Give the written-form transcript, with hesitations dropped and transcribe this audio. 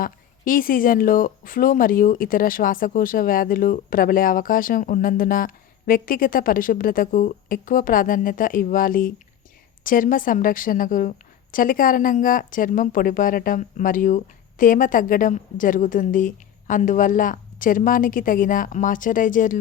ఈ సీజన్లో ఫ్లూ మరియు ఇతర శ్వాసకోశ వ్యాధులు ప్రబలే అవకాశం ఉన్నందున వ్యక్తిగత పరిశుభ్రతకు ఎక్కువ ప్రాధాన్యత ఇవ్వాలి. చర్మ సంరక్షణకు చలి కారణంగా చర్మం పొడిబారటం మరియు తేమ తగ్గడం జరుగుతుంది. అందువల్ల చర్మానికి తగిన మాయిశ్చరైజర్లు.